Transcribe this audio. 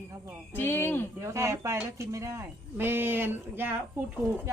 เขาบอก จริง เดี๋ยว แก่ไปแล้วกินไม่ได้ แมนยาพูดถูก